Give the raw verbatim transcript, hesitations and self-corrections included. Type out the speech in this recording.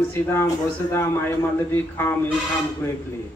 Sidam, Vasudam, I am already come, you come quickly.